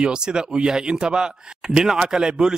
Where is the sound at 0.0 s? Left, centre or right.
Right.